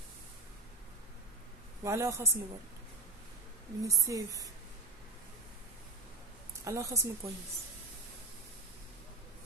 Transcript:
وعليها خصم برضه من السيف، عليها خصم كويس.